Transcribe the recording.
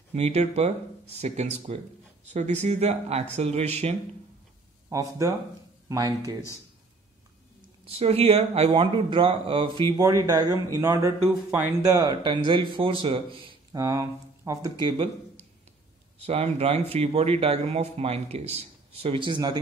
Meter per second square. So this is the acceleration of the main case. So here I want to draw a free body diagram in order to find the tensile force of the cable. So I am drawing free body diagram of main case. So which is nothing.